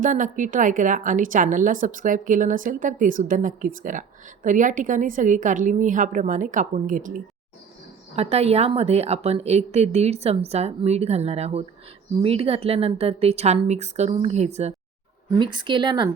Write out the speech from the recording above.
नक्की ट्राय करा आणि चॅनलला सबस्क्राईब केलं नसेल तर ते सुद्धा नक्कीच करा. तर या ठिकाणी सगळी कारली मी ह्याप्रमाणे कापून घेतली. आता यामध्ये आपण 1 ते 1.5 चमचा मीठ घालणार आहोत. मीठ घातल्यानंतर ते छान मिक्स करून घ्यायचं. मिक्स केल्यानंतर.